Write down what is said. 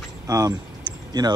You know,